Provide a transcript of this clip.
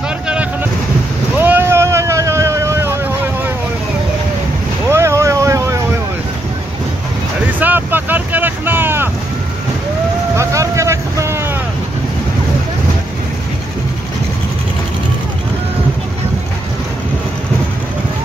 करके रखना। ओए ओए ओए ओए ओए ओए ओए ओए ओए ओए ओए ओए ओए ओए ओए ऋषभ पकड़ के रखना, पकड़ के रखना।